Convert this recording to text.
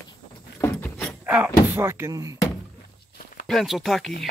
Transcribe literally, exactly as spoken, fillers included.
Out in fucking Pennsyltucky.